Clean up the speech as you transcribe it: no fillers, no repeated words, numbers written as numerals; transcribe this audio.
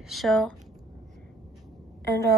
So, and